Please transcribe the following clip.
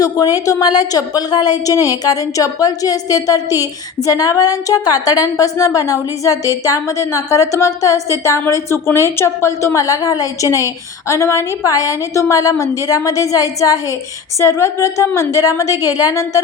चुकूनही तुम्हाला चप्पल घालायची नाही, कारण चप्पल जी असते तर ती जनावरांच्या कातड्यांपासून बनवली जाते, त्यामध्ये नकारात्मकता असते, त्यामुळे चुकूनही चप्पल तुम्हाला घालायची नाही. अनवाणी पायाने तुम्हाला मंदिरामध्ये जायचं आहे. सर्वप्रथम मंदिरामध्ये गेल्यानंतर.